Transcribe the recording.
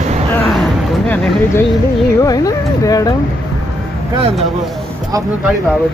घुम्ने भनेखेरि जहिले यही हो होइन, ऱ्याडम। कहाँ अब आफ्नो गाडी भयो।